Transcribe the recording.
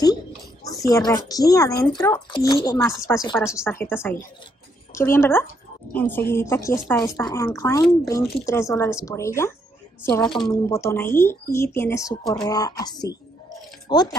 Sí, cierra aquí adentro y más espacio para sus tarjetas ahí. Qué bien, ¿verdad? Enseguidita aquí está esta Anne Klein, $23 por ella. Cierra con un botón ahí y tiene su correa así. Otra.